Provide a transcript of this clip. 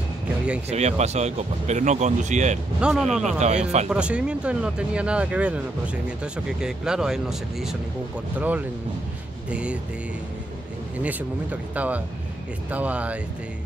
Que había ingerido. Se había pasado de copas, pero no conducía él. No. El procedimiento, él no tenía nada que ver en el procedimiento. Eso que quede claro, a él no se le hizo ningún control en ese momento que estaba.